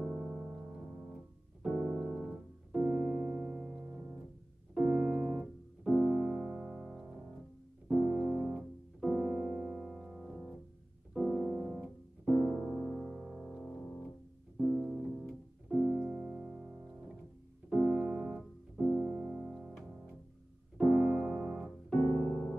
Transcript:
(no speech)